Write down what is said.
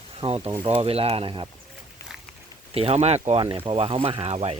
เฮาต้องรอเวลานะครับ ที่เฮามาก่อนเนี่ยเพราะว่าเฮามาหาไว้